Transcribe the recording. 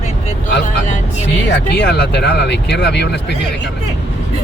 Entre toda la nieve. Sí, aquí al lateral, a la izquierda había una especie de carretera.